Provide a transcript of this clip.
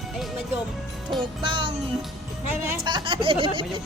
ไอ้มะยม ถูกต้อง ใช่ไหม ใช่